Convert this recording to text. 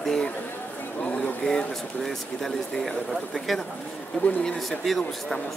De lo que es las autoridades ejidales de Adalberto Tejeda. Y bueno, y en ese sentido, pues estamos